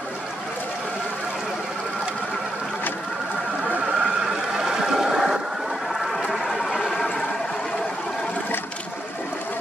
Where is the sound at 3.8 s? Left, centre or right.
Right; by 7.2 s centre.